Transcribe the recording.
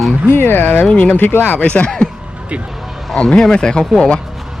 เฮียอะไรไม่มีน้ำพริกลาบไอ้สัส อ่อมเฮียไม่ใส่ข้าวคั่ววะ